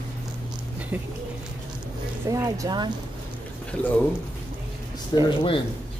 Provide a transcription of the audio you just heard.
Say hi, John. Hello. Steelers win.